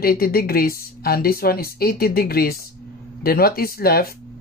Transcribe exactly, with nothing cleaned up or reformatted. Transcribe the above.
eighty degrees and this one is eighty degrees. Then what is left?